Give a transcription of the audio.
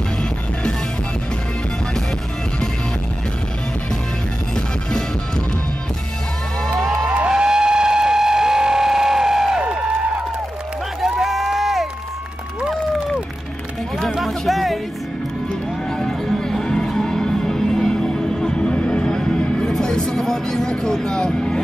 Thank you very much, everybody. We're going to play some of our new record now.